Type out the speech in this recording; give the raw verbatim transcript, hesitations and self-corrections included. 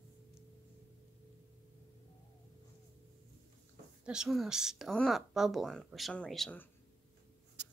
This one is still not bubbling for some reason.